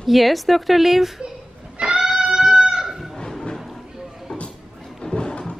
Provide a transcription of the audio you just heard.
Yes, Dr. Liv?